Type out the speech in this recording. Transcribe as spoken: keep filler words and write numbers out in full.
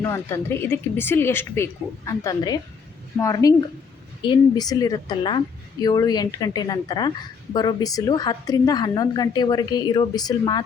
ಅಂತಂದರೆ ಇದಕ್ಕೆ ಬಿಸಿಲು ಎಷ್ಟು ಬೇಕು ಅಂತಂದರೆ, ಮಾರ್ನಿಂಗ್ ಏನು ಬಿಸಿಲಿರುತ್ತಲ್ಲ, ಏಳು ಎಂಟು ಗಂಟೆ ನಂತರ ಬರೋ ಬಿಸಿಲು, ಹತ್ತರಿಂದ ಹನ್ನೊಂದು ಗಂಟೆವರೆಗೆ ಇರೋ ಬಿಸಿಲು ಮಾತ್ರ.